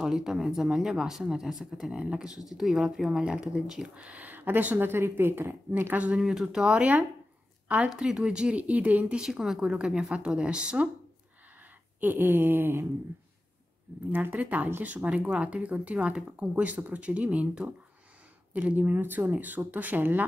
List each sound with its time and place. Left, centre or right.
0.0 s speech: centre
2.0 s speech: centre
3.9 s speech: right
6.2 s a woman's voice: centre
8.0 s speech: centre
8.5 s speech: right
9.2 s speech: centre
12.0 s speech: right
14.1 s speech: right